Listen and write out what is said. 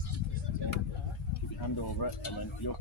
Keep your hand over it, and then you're.